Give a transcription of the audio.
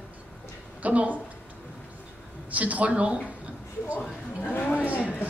Comment? C'est trop long.